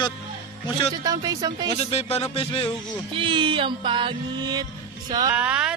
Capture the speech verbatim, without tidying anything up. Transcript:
Mushoot. Shoot ang face, ang face. Mushoot, babe. Paano face, babe? Ugo. Ki, ang pangit. So,